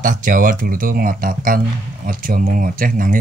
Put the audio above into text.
Jawa dulu tuh mengatakan ojo mung ngoceh nanging.